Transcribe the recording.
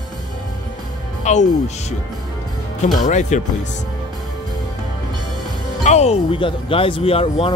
Oh, shoot. Come on, right here, please. Oh, we got, guys, we are one.